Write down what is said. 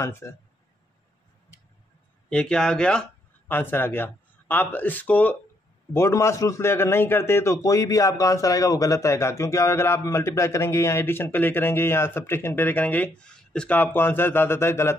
Answer. ये क्या आ गया, आंसर आ गया। आप इसको बोडमास रूल से अगर नहीं करते तो कोई भी आपका आंसर आएगा वो गलत आएगा, क्योंकि अगर आप मल्टीप्लाई करेंगे या एडिशन पहले करेंगे या सब्ट्रैक्शन पहले करेंगे, इसका आपको आंसर ज़्यादातर गलत।